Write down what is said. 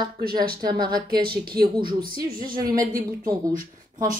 Que j'ai acheté à Marrakech et qui est rouge aussi. Juste, je vais lui mettre des boutons rouges. Franchement.